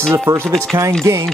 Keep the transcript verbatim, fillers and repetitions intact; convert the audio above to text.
This is a first of its kind game.